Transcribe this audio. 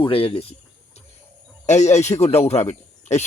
উঠাইয়া নিছি। এই এই শিকড়টা উঠাবেন। এই।